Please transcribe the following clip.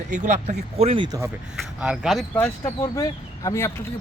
এগুলো আপনাকে করে নিতে হবে। আর গাড়ির প্রাইসটা পড়বে, আমি আপনাদেরকে।